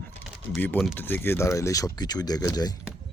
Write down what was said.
View point থেকে দাঁড়াইলে সব কিছুই দেখা যায়।